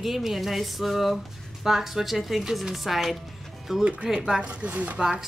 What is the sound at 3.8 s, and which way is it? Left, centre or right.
Speech, right.